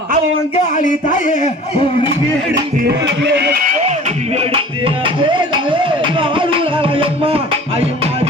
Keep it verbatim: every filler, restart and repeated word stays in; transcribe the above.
அவன் வங்காளி தாயே உருவி எடுத்து எடுத்து ஆடுறாள் அம்மா ஐயம்மா.